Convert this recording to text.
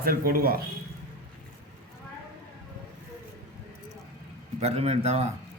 அசல் கொடுவா. பெரட்டு மீன் தவா.